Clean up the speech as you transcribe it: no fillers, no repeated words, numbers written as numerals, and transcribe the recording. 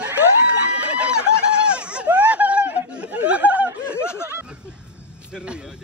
Seru ya.